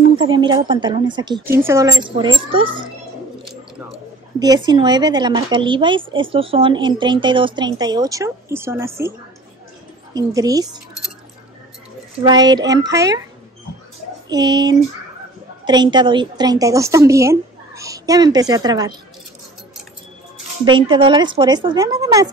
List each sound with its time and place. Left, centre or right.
0.2 s speech: centre
4.6 s speech: centre
10.1 s speech: centre
12.2 s speech: centre
14.3 s speech: centre
20.6 s speech: centre